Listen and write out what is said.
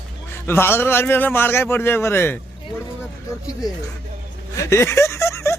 ভালো করে মারবি, নাহলে মার গায়ে পড়বি একবারে। তোর কি রে?